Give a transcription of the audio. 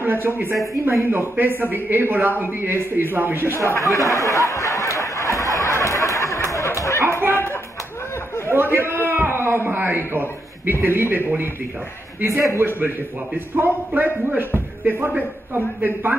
Ihr seid immerhin noch besser wie Ebola und IS, der Islamische Staat. Abfahrt! Und ja, oh mein Gott, bitte, liebe Politiker, ist ja wurscht, welche Farbe, ist komplett wurscht. Die Farbe, dann, wenn